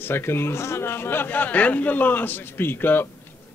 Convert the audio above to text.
Seconds. And the last speaker.